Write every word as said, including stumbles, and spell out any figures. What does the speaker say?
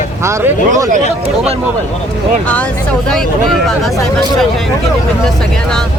हा, mobile mobile. आज चौदा एप्रिल बाबासाहेबांच्या जयंतीनिमित्त सगळ्यांना.